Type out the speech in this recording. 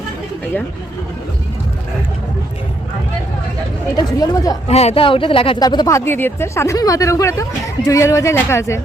এটা ঝুরি আলু ভাজা? হ্যাঁ, তা ওটা তো লেখা আছে। তারপর তো ভাত দিয়ে দিয়েছে, সাদা ভাতের উপরে তো ঝুরি আলু ভাজাই লেখা আছে।